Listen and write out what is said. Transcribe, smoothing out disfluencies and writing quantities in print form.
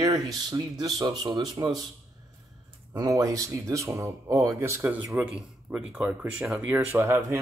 He sleeved this up, so this must, I don't know why he sleeved this one up. Oh, I guess because it's rookie card, Cristian Javier. So I have him.